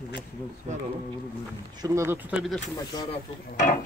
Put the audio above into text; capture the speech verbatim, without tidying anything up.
Ver onu. Şunları da tutabilirsin bak, daha rahat olur.